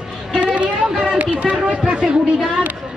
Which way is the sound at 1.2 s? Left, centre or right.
Right.